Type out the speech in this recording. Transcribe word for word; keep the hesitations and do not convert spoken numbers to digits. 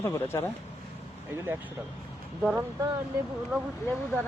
কত করে চারা? এগুলো একশো টাকা। ধরন তো লেবু লেবু লেবু ধরা।